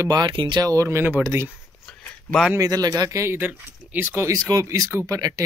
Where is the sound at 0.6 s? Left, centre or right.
Right.